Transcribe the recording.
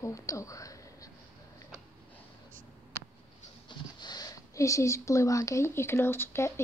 Bulldog. This is blue agate. You can also get